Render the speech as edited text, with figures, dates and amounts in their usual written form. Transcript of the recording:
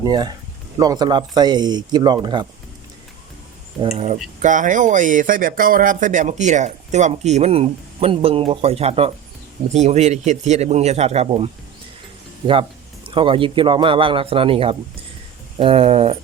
เนี่ยลองสลับใส่ไอ้กิ๊บล็อกนะครับ ก็ให้เอาไอ้ใส่แบบเก่านะครับใส่แบบเมื่อกี้แหละแต่ว่าเมื่อกี้มันเบิ่งบ่ค่อยชัดเนาะบางทีผมเฮ็ดให้เบิ่งชัดๆครับผม นี่ครับเขาก็หยิบกิ๊บล็อกมาวางลักษณะนี้ครับ